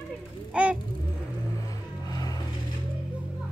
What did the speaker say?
إيه.